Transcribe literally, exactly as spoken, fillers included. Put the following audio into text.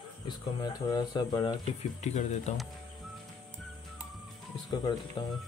इसको मैं थोड़ा सा बढ़ा के फिफ्टी कर देता हूँ, इसको कर देता हूँ।